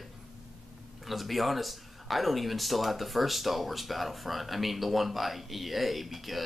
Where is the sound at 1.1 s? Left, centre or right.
Centre.